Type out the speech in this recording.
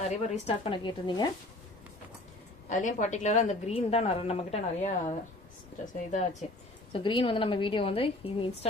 நிறைய பேர் ரீஸ்டாக் பண்ண கேட்டிருந்தீங்க. அதுலேயும் பர்டிகுலராக அந்த க்ரீன் தான் நம்மக்கிட்ட நிறையா இதாச்சு. ஸோ க்ரீன் வந்து நம்ம வீடியோ வந்து இன்ஸ்டா.